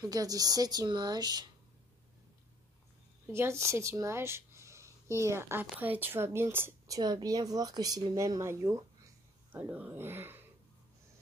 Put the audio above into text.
Regardez cette image. Regardez cette image. Et après, tu vas bien voir que c'est le même maillot. Alors.